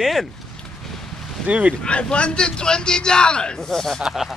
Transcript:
In. Dude. I wanted $20.